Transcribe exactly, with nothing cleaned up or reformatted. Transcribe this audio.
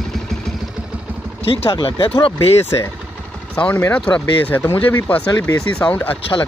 ठीक ठाक लगता है, थोड़ा बेस है साउंड में ना, थोड़ा बेस है, तो मुझे भी पर्सनली बेसी साउंड अच्छा लगता है।